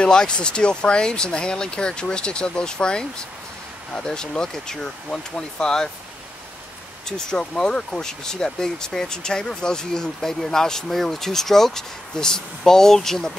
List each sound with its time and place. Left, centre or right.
0.0 s speech: centre
7.1 s speech: centre